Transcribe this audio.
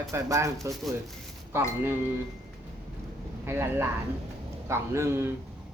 ไปบ้านสวยๆกล่องหนึ่ง ให้หลานๆกล่องหนึ่ง